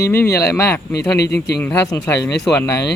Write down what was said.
นี้ไม่มีอะไรมาก มีเท่านี้จริงๆ ถ้าสงสัยในส่วนไหน